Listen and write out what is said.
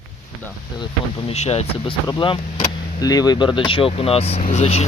Да, телефон поміщається без проблем. Лівий бардачок у нас зачинений.